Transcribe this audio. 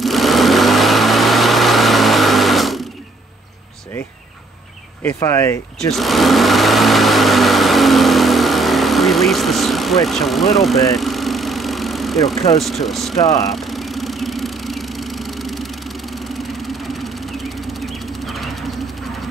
See? If I just release the switch a little bit, it'll coast to a stop.